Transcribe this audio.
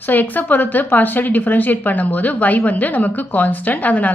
So எக்ஸை பொறுத்து partially differentiate பண்ணும்போது y வந்து நமக்கு கான்ஸ்டன்ட், அதனால.